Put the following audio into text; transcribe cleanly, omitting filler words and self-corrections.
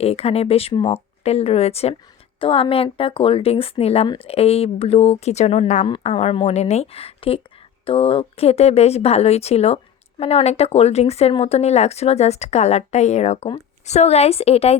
এখানে বেশ মকটেল রয়েছে। তো আমি একটা কোল্ড ড্রিঙ্কস নিলাম, এই ব্লু কি যেন নাম আমার মনে নেই ঠিক। তো খেতে বেশ ভালোই ছিল, মানে অনেকটা কোল্ড ড্রিঙ্কসের মতনই লাগছিলো, জাস্ট কালারটাই এরকম। সো গাইস, এটাই।